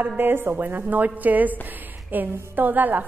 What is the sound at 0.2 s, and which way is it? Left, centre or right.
A woman's voice, right.